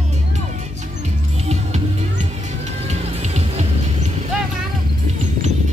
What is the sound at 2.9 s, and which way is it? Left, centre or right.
Music, right.